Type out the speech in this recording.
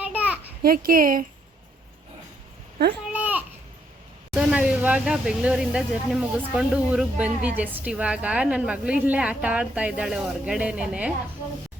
ಯಾಕೆ? ಸೊ ನಾವಿವಾಗ ಬೆಂಗಳೂರಿಂದ ಜರ್ನಿ ಮುಗಿಸ್ಕೊಂಡು ಊರಿಗೆ ಬಂದ್ವಿ ಜಸ್ಟ್ ಇವಾಗ. ನನ್ನ ಮಗಳು ಇಲ್ಲೇ ಆಟ ಆಡ್ತಾ ಇದ್ದಾಳೆ ಹೊರ್ಗಡೆನೇನೆ.